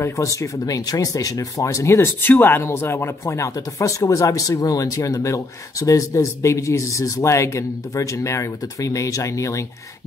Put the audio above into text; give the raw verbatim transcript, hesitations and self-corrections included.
Right across the street from the main train station in Florence. And here there's two animals that I want to point out that the fresco was obviously ruined here in the middle. So there's, there's baby Jesus' leg and the Virgin Mary with the three Magi kneeling.